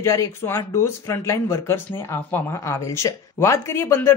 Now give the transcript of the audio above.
જ્યારે 108 dose frontline વર્કર્સને આપવામાં આવેલ છે. વાત કરીએ 15